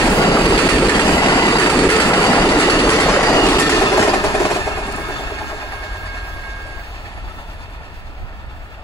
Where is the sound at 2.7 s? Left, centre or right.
Left.